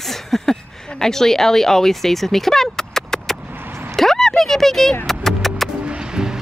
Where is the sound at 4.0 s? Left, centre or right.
Centre.